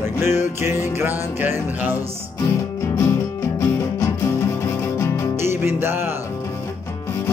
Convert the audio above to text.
Glück im Krankenhaus. Ich bin da.